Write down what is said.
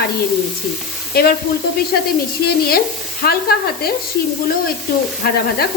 ছাড়িয়ে নিয়েছি। এবার ফুলকপির সাথে মিশিয়ে নিয়ে হালকা হাতে শিমগুলোও একটু ভাজা ভাজা।